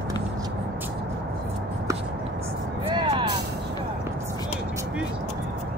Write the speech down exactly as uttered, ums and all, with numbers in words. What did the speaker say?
Yeah.